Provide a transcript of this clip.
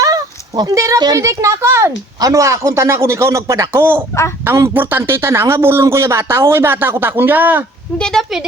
Oh, indi ra pwede kanakon. Ano akon tana kon ikaw nagpadako? Ang importante tana nga buulon ko ya bata ko, kay bata ko takon dya. Indi da pwede.